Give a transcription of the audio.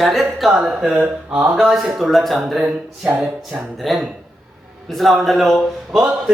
ശരത്കാലത്ത് ആകാശത്തുള്ള ചന്ദ്രൻ ശരത്ചന്ദ്രൻ. മനസ്സിലാവുണ്ടല്ലോ? അപ്പോ.